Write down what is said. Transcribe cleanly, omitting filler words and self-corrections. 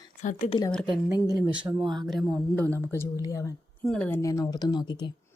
സത്യത്തിൽ അവർക്ക് എന്തെങ്കിലും വിഷമമോ ആഗ്രഹമോ ഉണ്ടോ നമുക്ക് ജോലിയാവാൻ? നിങ്ങൾ തന്നെ ഒന്ന് ഓർത്ത് നോക്കിക്കേ.